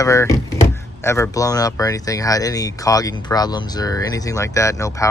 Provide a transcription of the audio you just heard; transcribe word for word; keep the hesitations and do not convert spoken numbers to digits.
Ever, ever blown up or anything, had any cogging problems or anything like that. No power.